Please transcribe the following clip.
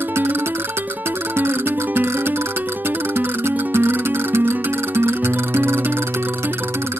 (no speech)